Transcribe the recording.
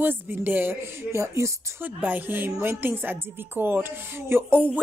Always been there. You stood by him when things are difficult. You always.